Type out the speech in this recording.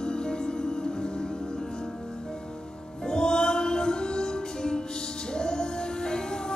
One who keeps cherry.